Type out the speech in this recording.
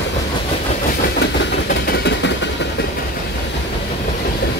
(no speech)